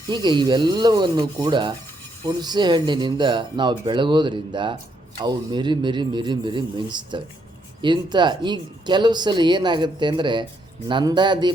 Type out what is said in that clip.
ಹೀಗೆ ಇವೆಲ್ಲವನ್ನು ಕೂಡ ಹುಣಸೆ ಹಣ್ಣಿನಿಂದ ನಾವು ಬೆಳಗೋದ್ರಿಂದ ಅವು ಮಿರಿ ಮಿರಿ ಮಿರಿ ಮಿರಿ ಮಿಂಚ್ತವೆ. ಇಂಥ ಈಗ ಕೆಲವು ಸಲ ಏನಾಗುತ್ತೆ ಅಂದರೆ ನಂದಾದೀಪ.